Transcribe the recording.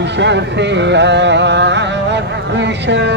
Shafiya.